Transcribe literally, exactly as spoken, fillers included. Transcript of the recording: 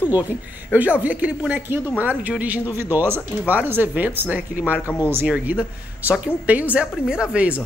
Louco, hein? Eu já vi aquele bonequinho do Mario de origem duvidosa em vários eventos, né? Aquele Mario com a mãozinha erguida. Só que um Tails é a primeira vez, ó.